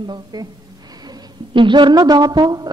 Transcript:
Il giorno dopo.